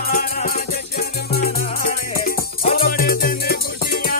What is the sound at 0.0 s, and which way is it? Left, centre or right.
Music, left.